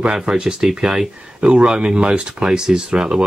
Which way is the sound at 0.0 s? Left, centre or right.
Centre.